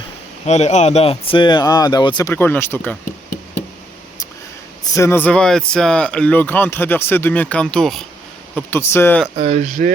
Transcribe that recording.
Але, да, оце прикольна штука. Це називається Le Grand Traversée de Mercantour. Тобто це